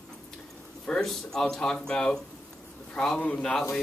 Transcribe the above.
First, I'll talk about the problem of not